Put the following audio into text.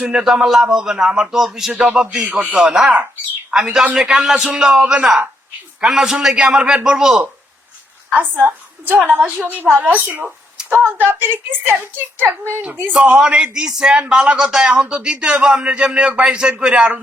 শুনলে তো আমার লাভ হবে না, আমার তো অফিসে জবাবদিহি করতে হয় না। আমি তো আপনি কান্না শুনলে হবে না, কান্না শুনলে কি আমার পেট ভরবো? আচ্ছা, যখন আমার স্বামী ভালো আছিল তখন তো আপনার কিস্তি আমি ঠিকঠাক মেনে দিছি। তখন এই দিছেন ভালো কথা, এখন তো দিতে হইব আপনি যেমনি হোক বাইর সাইড করে। আর।